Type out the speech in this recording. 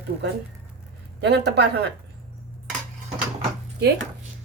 Tu kan. Jangan tebal sangat. Okey.